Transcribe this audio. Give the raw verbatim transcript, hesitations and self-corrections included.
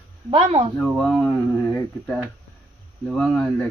Vamos. Lo van a ejecutar, lo van a.